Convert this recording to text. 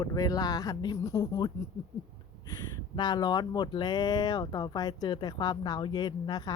ดเวลาฮันนีมูน หน้าร้อนหมดแล้ว ต่อไปเจอแต่ความหนาวเย็นนะคะ